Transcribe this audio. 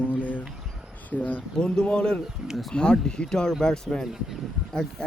সেরা বন্ধু মহলের hard hitter batsman.